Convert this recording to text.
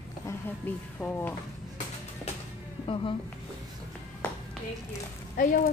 I have before. Thank you. You're.